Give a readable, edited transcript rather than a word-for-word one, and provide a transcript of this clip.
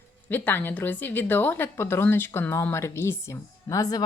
Вітання, друзі! Відеогляд подаруночку номер 8. Називається.